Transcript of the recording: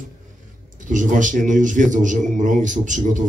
którzy właśnie no, już wiedzą, że umrą i są przygotowani.